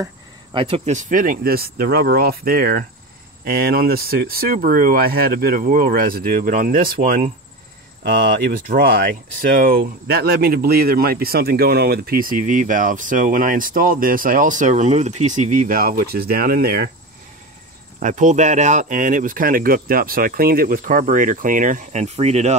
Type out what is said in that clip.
I took this fitting, the rubber off there, and on the Subaru I had a bit of oil residue, but on this one it was dry. So that led me to believe there might be something going on with the PCV valve. So when I installed this, I also removed the PCV valve, which is down in there. I pulled that out and it was kind of gooked up, so I cleaned it with carburetor cleaner and freed it up.